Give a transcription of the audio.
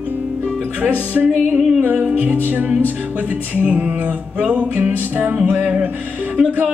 The christening of kitchens with the ting of broken stemware, and the